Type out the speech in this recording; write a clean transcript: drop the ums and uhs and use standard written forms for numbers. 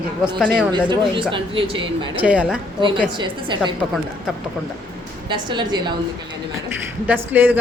వస్తూనే ఉంది అది ఇంకా. కంటిన్యూ చేయండి మేడం. చేయాలా? ఓకే. 3 months చేస్తే సెట్. తప్పకుండా, తప్పకుండా. డస్ట్ అలర్జీ ఎలా ఉంది కళ్యాణి మేడం? డస్ట్ లేదు.